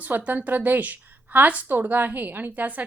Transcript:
स्वतंत्र देश हाच तोडगा आहे आणि त्यासाठी.